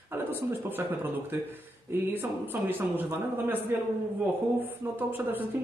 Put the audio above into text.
Ale to są dość powszechne produkty i są gdzieś tam używane. Natomiast wielu Włochów, no to przede wszystkim